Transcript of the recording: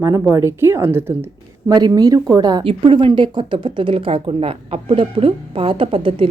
మన బాడీకి అందుతుంది. మరి మీరు కూడా ఇప్పుడు వండే కొత్త పద్ధతులు కాకుండా అప్పుడప్పుడు పాత పద్ధతి.